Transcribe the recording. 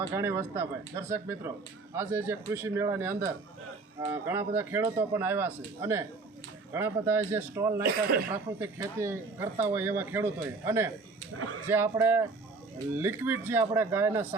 વાઘાણી વસ્તાભાઈ. દર્શક મિત્રો, આજે જે કૃષિ મેળાની અંદર ઘણા બધા ખેડૂતો પણ આવ્યા છે અને ઘણા બધા જે સ્ટોલ નાખ્યા છે પ્રાકૃતિક ખેતી કરતા હોય એવા ખેડૂતોએ, અને જે આપણે લિક્વિડ જે આપણે ગાયના.